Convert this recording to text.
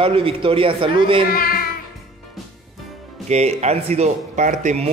Pablo y Victoria, saluden. Que han sido parte muy